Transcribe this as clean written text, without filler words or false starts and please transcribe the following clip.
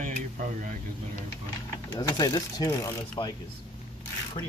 Yeah, you're probably right. Gives better airflow. I was gonna say, this tune on this bike is pretty.